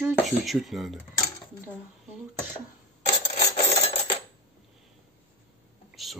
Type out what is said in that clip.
Чуть-чуть надо. Да, лучше.